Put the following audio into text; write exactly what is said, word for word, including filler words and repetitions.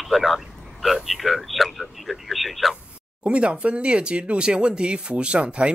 在哪里的一个象征，一个一个现象。国民党分裂及路线问题浮上台。